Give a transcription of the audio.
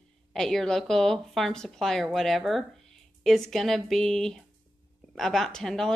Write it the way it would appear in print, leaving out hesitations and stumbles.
at your local farm supply or whatever is going to be about $10.